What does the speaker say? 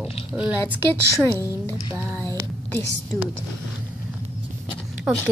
Let's get trained by this dude. Okay.